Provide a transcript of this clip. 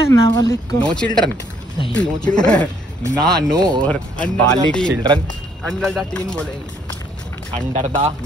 नाबालिग को। No children. No children. ना नो और बालिग children. Under the teen बोलेंगे। Under the.